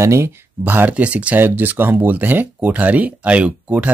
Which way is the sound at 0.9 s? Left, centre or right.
Right.